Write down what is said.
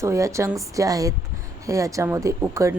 Soya chunks जे आहेत हे याच्यामध्ये उकड.